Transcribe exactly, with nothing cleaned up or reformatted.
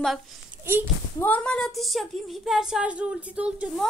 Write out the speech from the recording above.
Bak, ilk normal atış yapayım. Hiper şarjlı ulti dolunca.